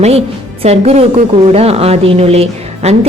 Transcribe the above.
సద్గురువుకు కూడా ఆధీనులే. అంతే.